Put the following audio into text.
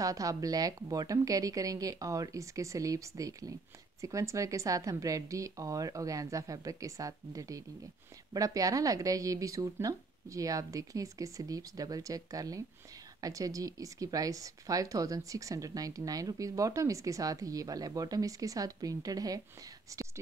साथ आप black bottom carry करेंगे और इसके स्लीव्स देख लें, सीक्वेंस वर्क के साथ एम्ब्रॉयडरी और ऑर्गेन्जा फैब्रिक के साथ डिटेलिंग है। बड़ा प्यारा लग रहा है ये भी सूट ना, ये आप देख लें, इसके sleeves double check कर लें। अच्छा जी, इसकी price 5699 rupees. Bottom इसके साथ ये वाला है, बॉटम इसके साथ प्रिंटेड है।